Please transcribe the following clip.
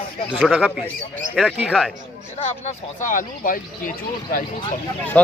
200 টাকা পিস। এরা কি খায়? এটা আপনার শশা, আলু বা কেঁচো, ড্রাই ফ্রুট সবই।